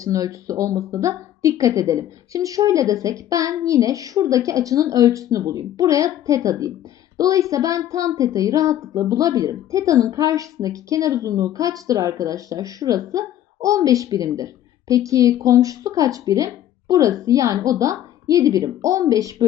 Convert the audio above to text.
Açının ölçüsü olmasına da dikkat edelim. Şimdi şöyle desek, ben yine şuradaki açının ölçüsünü bulayım. Buraya teta diyeyim. Dolayısıyla ben tan teta'yı rahatlıkla bulabilirim. Teta'nın karşısındaki kenar uzunluğu kaçtır arkadaşlar? Şurası 15 birimdir. Peki komşusu kaç birim? Burası, yani o da 7 birim. 15